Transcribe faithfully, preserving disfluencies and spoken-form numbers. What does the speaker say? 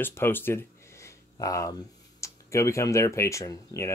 Just posted. Um, go become their patron, you know.